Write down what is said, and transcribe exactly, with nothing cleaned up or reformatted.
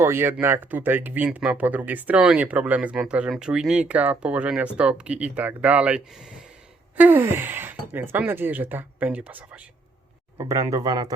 Jednak tutaj gwint ma po drugiej stronie, problemy z montażem czujnika, położenia stopki i tak dalej. Ech, więc mam nadzieję, że ta będzie pasować. Obrandowana ta.